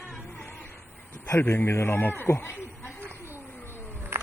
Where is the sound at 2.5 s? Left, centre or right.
Left.